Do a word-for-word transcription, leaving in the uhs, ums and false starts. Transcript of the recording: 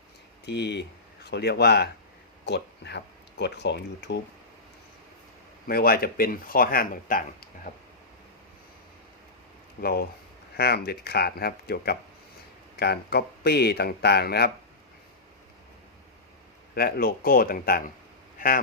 ที่เขาเรียกว่ากฎนะครับกฎของ YouTube ไม่ว่าจะเป็นข้อห้ามต่างๆนะครับ เราห้ามเด็ดขาดนะครับ เกี่ยวกับการ Copy ต่างๆนะครับ และโลโก้ต่างๆ ห้าม